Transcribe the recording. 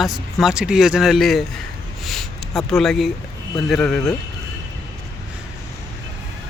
Smart city ಯೋಜನೆಯಲ್ಲಿ approval ಆಗಿ ಬಂದಿರೋದು ಇದು.